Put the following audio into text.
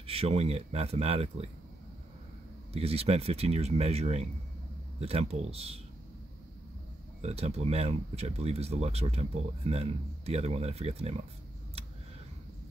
Showing it mathematically, because he spent 15 years measuring the temples, the Temple of Man, which I believe is the Luxor Temple, and then the other one that I forget the name of.